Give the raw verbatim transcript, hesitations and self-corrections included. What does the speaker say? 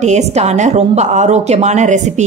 டேஸ்டான ரொம்ப ஆரோக்கியமான ரெசிபி.